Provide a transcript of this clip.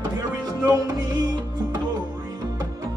There is no need to worry.